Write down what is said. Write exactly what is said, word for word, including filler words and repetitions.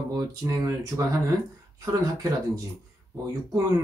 뭐 진행을 주관하는 혈연학회라든지 뭐 육군.